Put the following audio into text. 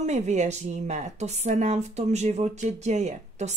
My věříme, to se nám v tom životě děje. To